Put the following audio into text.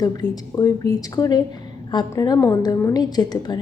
Bridge. ওই bridge করে আপনারা মন্দারমণি যেতে পারেন।